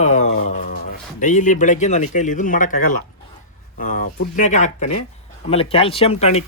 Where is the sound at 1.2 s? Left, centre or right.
Left.